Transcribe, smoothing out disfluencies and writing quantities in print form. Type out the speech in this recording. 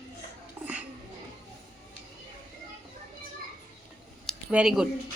Very good.